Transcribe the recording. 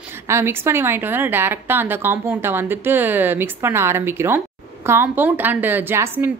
நாங்கள் மிக்ஸ் பண்ணி வாங்கிட்டு வந்தோம்னா டேரெக்டாக அந்த காம்பவுண்டை வந்துட்டு மிக்ஸ் பண்ண ஆரம்பிக்கிறோம். Compound and jasmine.